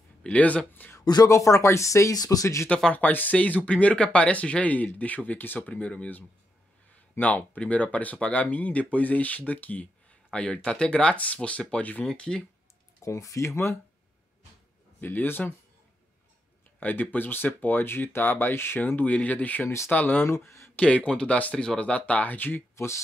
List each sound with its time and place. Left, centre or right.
0.2 s speech: left
0.8 s speech: left
1.3 s speech: left
2.9 s speech: left
12.1 s speech: centre
13.0 s speech: left
15.0 s speech: left
16.8 s speech: left
18.9 s speech: left
20.2 s speech: left
20.7 s speech: left
22.8 s speech: left